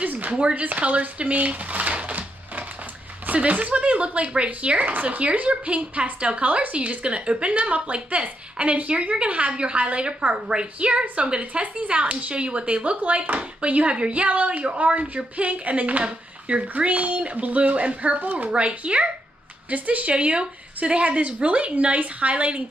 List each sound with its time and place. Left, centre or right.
0.0 s speech: right
0.3 s a woman's voice: right
0.7 s a sound: right
3.3 s a woman's voice: right